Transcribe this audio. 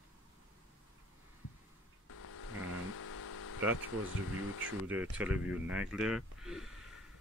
And that was the view through the Televue Nagler.